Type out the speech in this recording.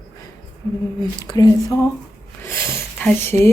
그래서 다시.